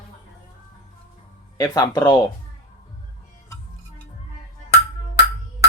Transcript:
F3 Pro.